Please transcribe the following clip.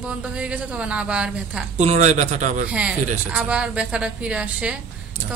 বন্ধ হয়ে গেছে, তখন আবার ব্যথা, পুনরায় ব্যথাটা আবার ফিরে এসেছে, আবার ব্যথাটা ফিরে আসে।